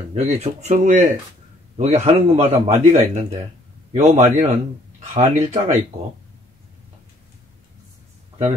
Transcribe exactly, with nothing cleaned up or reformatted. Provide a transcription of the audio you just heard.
여기 죽순 위에 여기 하는 것마다 마디가 있는데, 요 마디는 한일자가 있고, 그 다음에